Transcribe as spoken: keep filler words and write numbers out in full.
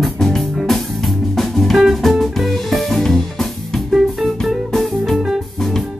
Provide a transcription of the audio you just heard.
(no speech)